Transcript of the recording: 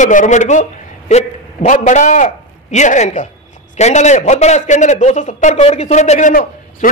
Government को एक बहुत बड़ा ये है, इनका स्कैंडल है, बहुत बड़ा स्कैंडल है। 270 करोड़ की सूरत देख रहे हैं।